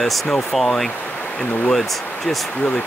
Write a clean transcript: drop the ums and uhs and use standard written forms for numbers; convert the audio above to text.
The snow falling in the woods, just really